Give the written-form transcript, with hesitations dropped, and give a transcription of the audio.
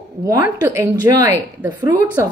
Want to enjoy the fruits of